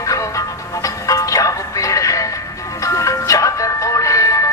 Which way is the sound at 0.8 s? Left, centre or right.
Left.